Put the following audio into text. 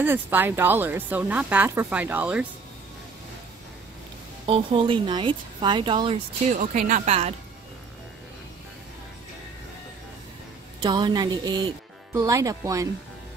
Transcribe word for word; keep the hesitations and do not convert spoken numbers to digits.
This is five dollars, so not bad for five dollars. Oh Holy Night, five dollars too. Okay, not bad. one ninety-eight. The light up one.